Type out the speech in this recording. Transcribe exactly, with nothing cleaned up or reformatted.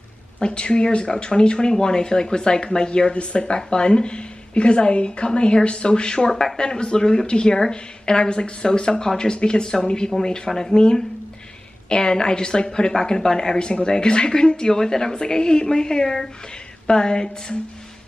Like two years ago, twenty twenty-one, I feel like was like my year of the slick back bun, because I cut my hair so short back then. It was literally up to here, and I was like so self-conscious because so many people made fun of me. And I just like put it back in a bun every single day because I couldn't deal with it. I was like, I hate my hair. But